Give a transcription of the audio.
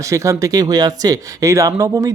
সেখান থেকেই হয়ে আসছে এই রামনবমী।